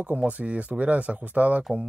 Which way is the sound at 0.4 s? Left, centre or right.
Right.